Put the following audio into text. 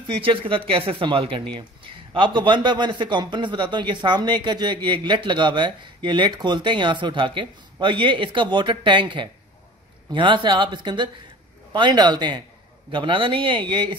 Features के साथ कैसे इस्तेमाल करनी है। आपको one by one इससे कंपोनेंट्स बताता हूँ। ये सामने का जो ये एक लेट लगा हुआ है, ये लेट खोलते हैं यहाँ से उठा के, और ये इसका वाटर टैंक है। यहाँ से आप इसके अंदर पानी डालते हैं, घबराना नहीं है, ये।